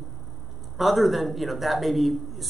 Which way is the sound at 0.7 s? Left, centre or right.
Centre.